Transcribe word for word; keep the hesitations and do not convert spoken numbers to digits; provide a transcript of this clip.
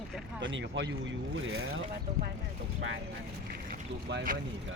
ตอนนี้ก็พออยู่อยู่แล้ว แต่ว่าตกไปมา ตกบายมา ลูกใบว่านี่ก็